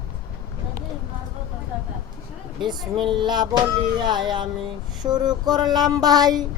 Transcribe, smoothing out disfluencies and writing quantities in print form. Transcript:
বিসমিল্লাহ বলিয়া আমি শুরু করলাম ভাই।